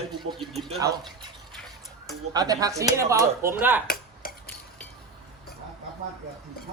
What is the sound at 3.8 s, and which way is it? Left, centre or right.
Dishes, left.